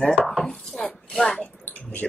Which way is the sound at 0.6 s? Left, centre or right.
Centre.